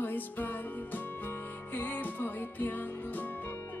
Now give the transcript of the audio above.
Poi sbaglio e poi piango.